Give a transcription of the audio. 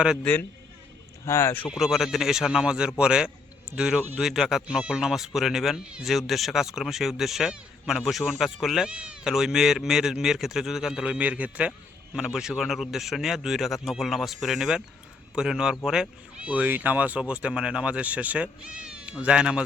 দিন, হ্যাঁ, শুক্রবারের দিন এশার নামাজের পরে দুই রাকাত নফল নামাজ পড়ে নেবেন। যে উদ্দেশ্যে কাজ করবেন সেই উদ্দেশ্যে, মানে বশীকরণ কাজ করলে তাহলে ওই মেয়ের মেয়ের মেয়ের ক্ষেত্রে যদি করেন তাহলে ওই মেয়ের ক্ষেত্রে মানে বশীকরণের উদ্দেশ্য নিয়ে 2 রাকাত নফল নামাজ পড়ে নেবেন। পড়ে নেওয়ার পরে ওই নামাজ অবস্থায় মানে নামাজের শেষে যায় নামাজ।